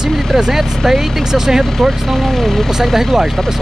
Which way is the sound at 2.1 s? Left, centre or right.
Centre.